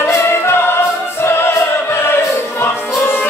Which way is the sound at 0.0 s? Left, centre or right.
Left.